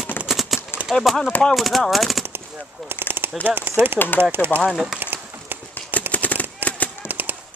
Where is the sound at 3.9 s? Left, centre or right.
Left.